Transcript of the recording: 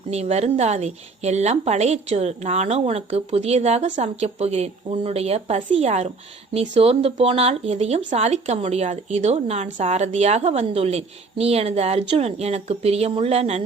நீ வருந்தாதே. எல்லாம் பழைய சோறு. நானோ உனக்கு புதியதாக சமைக்கப் போகிறேன். உன்னுடைய பசி யாரும். நீ சோர்ந்து போனால் எதையும் சாதிக்க முடியாது. இதோ நான் சாரதியாக வந்துள்ளேன். நீ எனது அர்ஜுனன், எனக்கு பிரியமுள்ள.